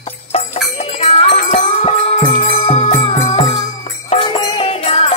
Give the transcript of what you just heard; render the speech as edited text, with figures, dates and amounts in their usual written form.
Hare Rama.